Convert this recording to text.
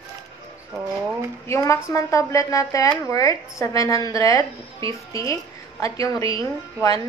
So, yung Maxman tablet natin worth 750 at yung ring, 1.